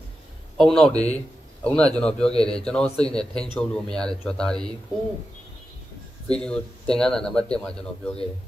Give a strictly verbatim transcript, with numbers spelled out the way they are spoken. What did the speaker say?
ဦးနှောက်တွေအခုနကျွန်တော်ပြောခဲ့တယ်ကျွန်တော်စိတ်နဲ့ထိန်းချုပ်လို့မရတဲ့ကြွက်သားတွေဟိုဗီဒီယိုသင်ခန်းစာနံပါတ်တစ်မှာကျွန်တော်ပြောခဲ့တယ်။